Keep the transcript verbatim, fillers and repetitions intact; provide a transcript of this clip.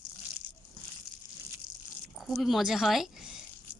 খুবই মজা হয়।